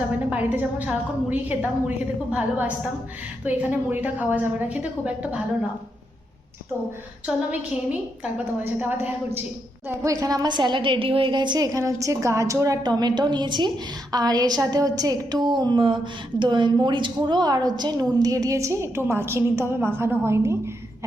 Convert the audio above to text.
যাবে না। বাড়িতে যেমন সারাক্ষণ মুড়ি খেতাম, মুড়ি খেতে খুব ভালোবাসতাম, তো এখানে মুড়িটা খাওয়া যাবে না, খেতে খুব একটা ভালো না। তো চলো আমি খেয়ে নিই, তারপর তোমাদের সাথে আবার দেখা করছি। দেখো এখানে আমার স্যালাড রেডি হয়ে গেছে। এখানে হচ্ছে গাজর আর টমেটো নিয়েছি, আর এর সাথে হচ্ছে একটু মরিচ গুঁড়ো আর হচ্ছে নুন দিয়ে দিয়েছি। একটু মাখিয়ে নিতে হবে, মাখানো হয়নি।